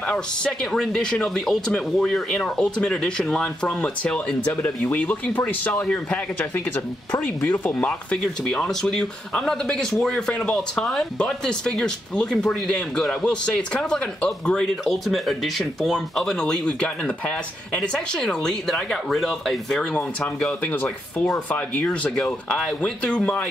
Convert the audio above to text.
Our second rendition of the Ultimate Warrior in our Ultimate Edition line from Mattel and WWE. Looking pretty solid here in package. I think it's a pretty beautiful MOC figure, to be honest with you. I'm not the biggest Warrior fan of all time, but this figure's looking pretty damn good. I will say it's kind of like an upgraded Ultimate Edition form of an Elite we've gotten in the past, and it's actually an Elite that I got rid of a very long time ago. I think it was like 4 or 5 years ago. I went through my